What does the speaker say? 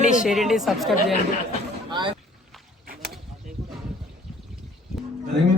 Share చేయండి, subscribe చేయండి.